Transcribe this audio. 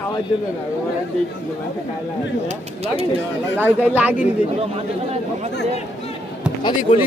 আমার জন্য না, দেখছি লাগেনি।